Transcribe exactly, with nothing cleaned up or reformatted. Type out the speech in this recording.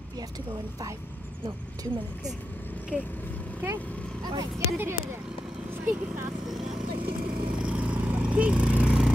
We have to go in five, no, two minutes. Okay. Okay. Okay. Okay. Okay.